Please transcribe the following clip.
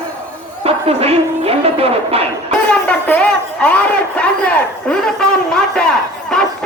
10 second 81 point. Veerampattu RS 100 உடுப்பான் மாட்ட.